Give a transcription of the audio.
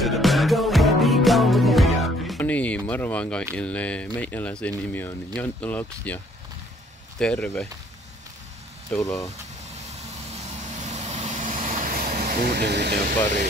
No niin, moro vaan kaikille. Meikäläisen nimi on Jonttu Loks ja tervetuloa uuden videon pariin.